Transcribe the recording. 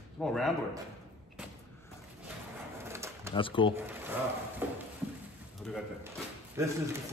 It's an old Rambler. That's cool. Ah. Look at that thing. This is the